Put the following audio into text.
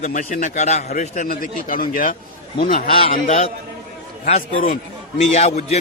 मशीननं काढा, हार्वेस्टरनं देखील काढून घ्या. म्हणून हा अंदाज खास करून मी या उज्जैन.